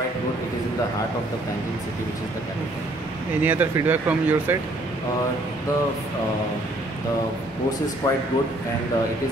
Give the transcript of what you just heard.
Quite good. It is in the heart of the Panjim city, which is the capital. Any other feedback from your side? The course is quite good and it is.